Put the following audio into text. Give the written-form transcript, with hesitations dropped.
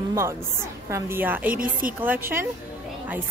Mugs from the ABC collection. I